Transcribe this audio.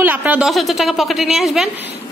আপনারা 10,000 টাকা পকেটে নিয়ে আসবেন।